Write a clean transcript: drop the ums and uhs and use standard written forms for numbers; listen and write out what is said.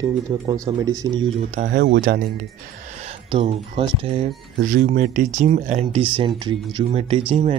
में कौन सा मेडिसिन यूज होता है वो जानेंगे। तो फर्स्ट है rheumatism and dysentery. Rheumatism and